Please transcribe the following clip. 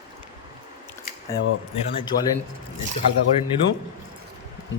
দেখো, এখানে জলে একটু হালকা করে নিলুম।